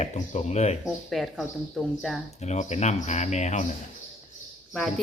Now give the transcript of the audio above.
ตรงๆเลย 68เข้าตรงๆจ้า แล้วว่าไปนำหาแม่เฮานั่นน่ะ บาด